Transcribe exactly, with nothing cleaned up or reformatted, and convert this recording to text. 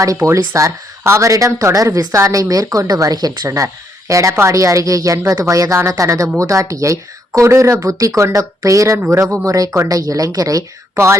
போலீசார் அவரிடம் தொடர் விசாரணை மேற்கொண்டு வருகின்றனர். எடப்பாடி அருகே எண்பது வயதான தனது மூதாட்டியை கொடூர புத்தி கொண்ட பேரன் உறவுமுறை கொண்ட இளைஞரை பால்.